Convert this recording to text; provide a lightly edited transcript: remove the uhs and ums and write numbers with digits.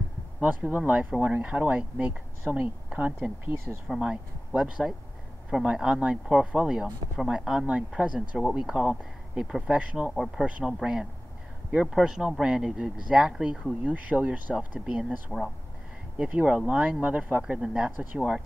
Most people in life are wondering, how do I make so many content pieces for my website, for my online portfolio, for my online presence, or what we call a professional or personal brand? Your personal brand is exactly who you show yourself to be in this world. If you are a lying motherfucker, then that's what you are.